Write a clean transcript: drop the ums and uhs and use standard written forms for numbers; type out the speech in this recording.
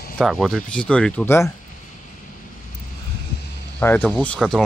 Так, вот репетиторий туда. А это вуз, в котором